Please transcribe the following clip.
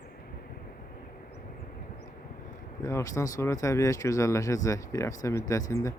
Bu yağışdan sonra təbiət gözəlləşəcək bir həftə müddətində.